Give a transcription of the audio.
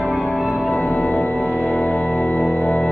(no speech)